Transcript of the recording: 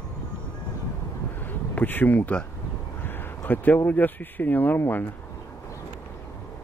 Почему-то. Хотя вроде освещение нормально.